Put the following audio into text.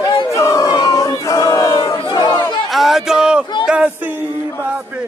Zoom, zoom, zoom. I go to see my bitch.